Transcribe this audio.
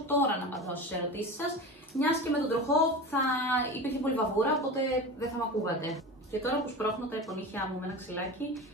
Τώρα να απαντάω στις ερωτήσεις σας, μιας και με τον τροχό θα υπήρχε πολύ βαβούρα, οπότε δεν θα μ' ακούγατε. Και τώρα που σπρώχνω τα υπονύχια μου με ένα ξυλάκι,